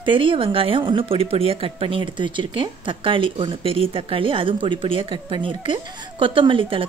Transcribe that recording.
பெரிய வெங்காயம் ஒன்று பொடி பொடியாக கட் பண்ணி எடுத்து வச்சுருக்கேன். தக்காளி ஒன்று பெரிய தக்காளி, அதுவும் பொடி பொடியாக கட் பண்ணியிருக்கு. கொத்தமல்லி தழை.